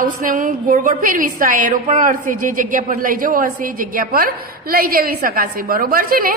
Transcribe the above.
માઉસને હું ગોળ ગોળ ફેરવીશ તો આ એરો પણ હશે, જે જગ્યા પર લઈ જવો હશે એ જગ્યા પર લઈ જવી શકાશે, બરોબર છે ને?